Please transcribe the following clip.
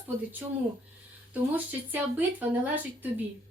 Господи, чому? Тому що ця битва належить тобі.